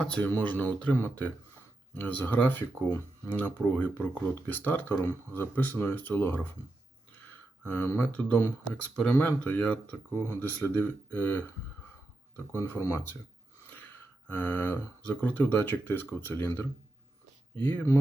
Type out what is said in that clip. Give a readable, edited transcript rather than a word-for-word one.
Можна отримати з графіку напруги прокрутки стартером, записаної осцилографом. Методом експерименту я дослідив таку інформацію. Закрутив датчик тиску в циліндр, і ми